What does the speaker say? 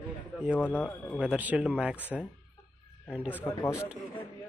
ये वाला weather shield max है एंड इसका कॉस्ट।